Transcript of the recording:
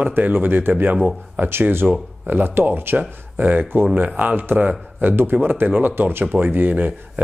Martello, vedete, abbiamo acceso la torcia, con altra doppio martello la torcia poi viene